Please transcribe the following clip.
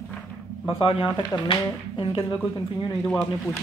बस आज यहाँ तक करने हैं, इनके अंदर कोई कन्फ्यूजन नहीं तो वो आपने पूछ।